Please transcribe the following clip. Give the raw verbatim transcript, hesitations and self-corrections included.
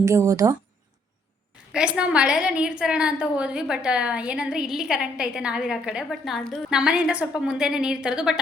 ಹಂಗೆ ಹೋದೋ. ಗೈಸ್, ನಾವು ಮಳೆಯಲ್ಲೇ ನೀರು ತರೋಣ ಅಂತ ಹೋದ್ವಿ. ಬಟ್ ಏನಂದ್ರೆ ಇಲ್ಲಿ ಕರೆಂಟ್ ಐತೆ ನಾವಿರೋ ಕಡೆ, ಬಟ್ ಅದು ನಮ್ಮನೆಯಿಂದ ಸ್ವಲ್ಪ ಮುಂದೆನೇ ನೀರು ತರೋದು. ಬಟ್.